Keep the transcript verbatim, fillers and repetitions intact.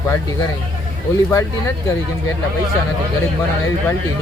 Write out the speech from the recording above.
Party કરી. ઓલી party નથી કરી, કેમ કે એટલા પૈસા નથી. ગરીબ માણસ એવી પાર્ટી.